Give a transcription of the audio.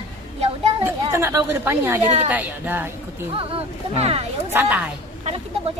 Ya udah lah ya. Kita nggak tahu ke depannya, jadi kita ya udah ikutin. Oh, kita mah ya udah. Santai. Karena kita bocah.